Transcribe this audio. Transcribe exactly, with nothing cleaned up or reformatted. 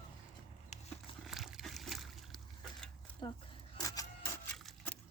Так.